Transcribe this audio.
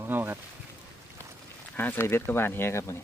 ของเฮาครับ หาใส่เบ็ดกับหว่านแหครับมื้อนี้